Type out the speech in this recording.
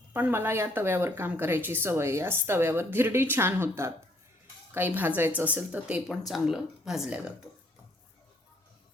पण मला या तव्यावर काम करायची सवय. याच तव्यावर धिरडी छान होतात. काही भाजायचं असेल तर ते पण चांगलं भाजल्या जातं.